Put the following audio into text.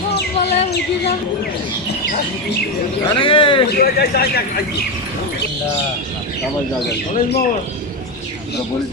বলে।